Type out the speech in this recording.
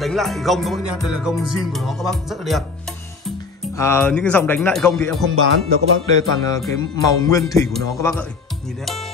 Đánh lại gông các bác nhá, đây là gông zin của nó các bác, rất là đẹp. Những cái dòng đánh lại gông thì em không bán đâu các bác, đây toàn là cái màu nguyên thủy của nó các bác ạ. Nhìn đấy.